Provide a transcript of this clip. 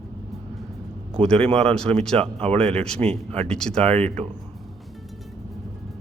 കുതറിമാറാൻ ശ്രമിച്ച അവളെ ലക്ഷ്മി അടിച്ച് താഴെയിട്ടു.